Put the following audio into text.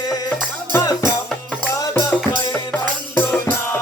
మా సంపద పైనందున.